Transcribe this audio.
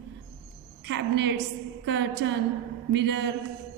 Cabinets, curtain, mirror.